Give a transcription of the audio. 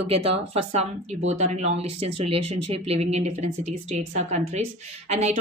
Together. For some, you both are in long distance relationship, living in different cities, states or countries. And Knight